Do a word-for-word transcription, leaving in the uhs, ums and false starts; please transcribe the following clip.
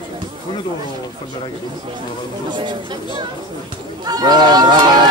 Πού είναι το φολντεράκι του;